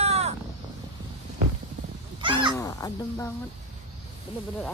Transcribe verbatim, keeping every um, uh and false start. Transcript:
Ah, adem banget. Bener-bener.